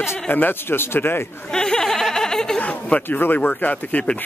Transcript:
And that's just today. But you really work out to keep in